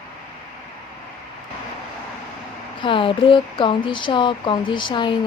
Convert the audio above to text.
ค่ะเลือกกองที่ชอบกองที่ใช่